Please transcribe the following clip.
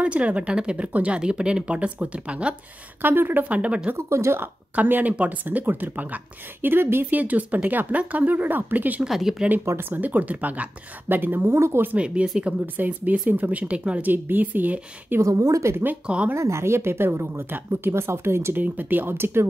ரெலவெண்ட்டான பேப்பருக்கு கொஞ்சம் அதிகப்படியான இம்பார்ட்டன்ஸ் கொடுத்துருப்பாங்க. கம்ப்யூட்டரோட ஃபண்டமெண்டலுக்கு கொஞ்சம் கம்மியான இம்பார்ட்டன்ஸ் வந்து கொடுத்துருப்பாங்க. இதுவே பிசிஏ சூஸ் பண்ணுறீங்க அப்படின்னா கம்ப்யூட்டரோட அப்ளிகேஷனுக்கு அதிகப்படியான இம்பார்ட்டன்ஸ் வந்து கொடுத்துருப்பாங்க. பட் இந்த மூணு கோர்ஸுமே BSc computer science, BSc information technology, BCA இவங்க மூணு பேருக்குமே காமனாக நிறைய பேப்பர் வரும் உங்களுக்கு. முக்கியமாக சாஃப்ட்வேர் இன்ஜினியரிங் பற்றி, ஆப்ஜெக்ட்.